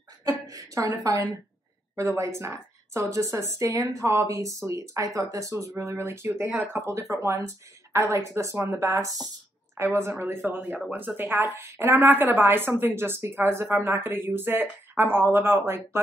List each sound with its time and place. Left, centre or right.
0.2 s a woman's voice: right
9.8 s a woman's voice: right